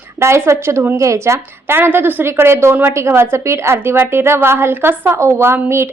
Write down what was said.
डाळी स्वच्छ धुवून घ्यायच्या. त्यानंतर दुसरीकडे 2 वाटी गव्हाचं पीठ, अर्धी वाटी रवा, हलकासा ओवा, मीठ.